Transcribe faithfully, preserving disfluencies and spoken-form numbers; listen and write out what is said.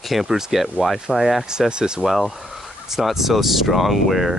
Campers get Wi-Fi access as well. It's not so strong where